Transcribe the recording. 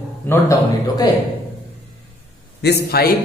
Note down it, okay? These five.